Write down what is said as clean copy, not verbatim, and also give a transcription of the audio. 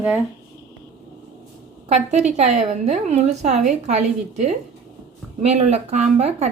கத்தரிக்காயை வந்து முழுசாகவே கழுவிட்டு மேலுள்ள காம்பை கட்.